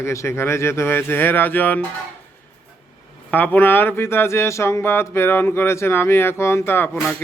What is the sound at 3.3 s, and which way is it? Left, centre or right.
Speech, left.